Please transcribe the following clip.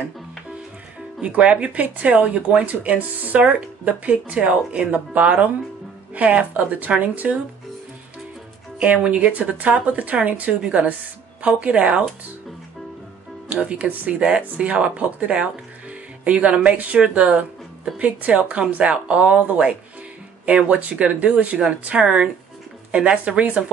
You grab your pigtail, you're going to insert the pigtail in the bottom half of the turning tube. And when you get to the top of the turning tube, you're going to poke it out. I don't know if you can see that. See how I poked it out? And you're going to make sure the pigtail comes out all the way. And what you're going to do is you're going to turn, and that's the reason for